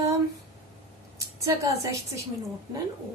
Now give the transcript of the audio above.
Circa 60 Minuten in den Ofen.